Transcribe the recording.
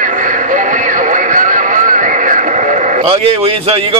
Okay, Weasel, you go.